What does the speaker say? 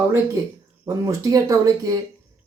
ಅವಲಕ್ಕಿ, ಒಂದು ಮುಷ್ಟಿಗೆಷ್ಟು ಅವಲಕ್ಕಿ.